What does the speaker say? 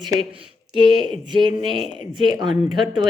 છે કે જેને જે અંધત્વ.